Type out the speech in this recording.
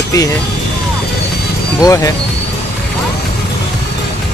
है वो है।